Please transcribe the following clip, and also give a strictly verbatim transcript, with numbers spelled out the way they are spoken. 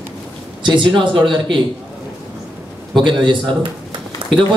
శ్రీ శ్రీనివాస్ గౌడ్ గారికి బొకే అందజేస్తున్నారు. ఇకపోతే.